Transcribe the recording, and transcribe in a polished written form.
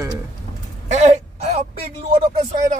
Hey, I have a big load up the side.